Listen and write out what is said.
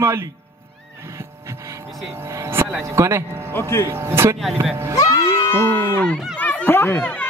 Mali. Monsieur, ça là, je connais. Ok. Sonni Ali Ber. Quoi?